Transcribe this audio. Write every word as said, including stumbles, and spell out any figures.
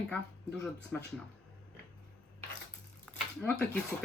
Дуже смачна. Ось такі цукерки.